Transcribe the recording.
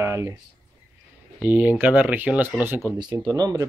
Y en cada región las conocen con distinto nombre.